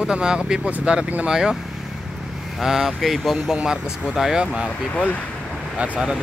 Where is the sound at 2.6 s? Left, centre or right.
Centre.